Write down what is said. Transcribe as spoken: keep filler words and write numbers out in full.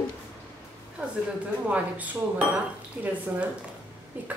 Hazırladığım muhallebi soğumadan birazını bir